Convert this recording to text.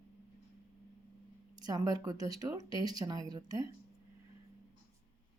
Sambar ಕುದ್ದಷ್ಟು taste ಚೆನ್ನಾಗಿರುತ್ತೆ.